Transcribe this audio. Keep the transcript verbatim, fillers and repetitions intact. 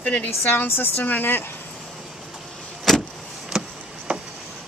Infinity sound system in it.